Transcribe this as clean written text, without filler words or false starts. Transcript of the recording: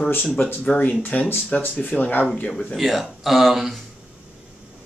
Person, but very intense. That's the feeling I would get with him. Yeah.